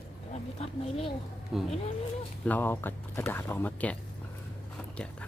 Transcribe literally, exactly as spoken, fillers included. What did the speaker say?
สวัสดีครับหน่อยเร็ว อืม เร็วเร็วเร็ว เราเอากระดาษออกมาแกะ แกะกัน